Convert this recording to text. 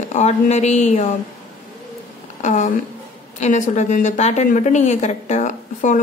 Ordinary என்ன சொல்கிறது, இந்த பேட்டர்ன் மட்டும் நீங்கள் கரெக்டாக ஃபாலோ.